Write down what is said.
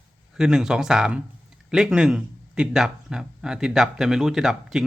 คือ 1 2 3 เลข 1 ติดดับนะครับติดดับแต่ไม่รู้จะดับจริง